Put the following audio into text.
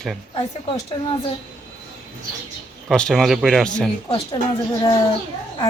আইসে কষ্টের মাঝে। কষ্টের মাঝে পড়ে আসছেন। জি, কষ্টের মাঝে পড়ে। আর।